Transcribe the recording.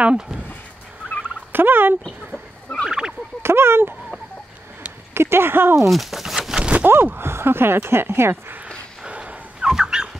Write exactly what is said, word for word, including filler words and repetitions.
Come on. Come on. Get down. Oh, okay, I can't. Here.